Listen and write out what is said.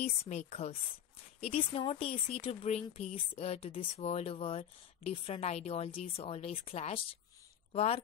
Peacemakers. It is not easy to bring peace to this world where different ideologies always clash. War.